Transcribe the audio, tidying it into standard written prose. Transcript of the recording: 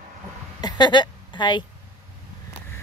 Hi.